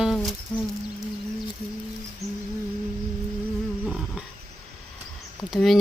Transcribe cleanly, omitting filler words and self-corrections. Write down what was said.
Kuv tus me